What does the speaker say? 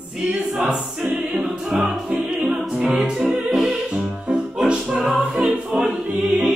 Sie saßen und tranken am Teetisch und sprachen von Liebe.